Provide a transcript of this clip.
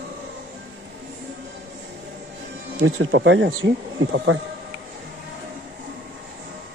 Esto es papaya, sí, papaya.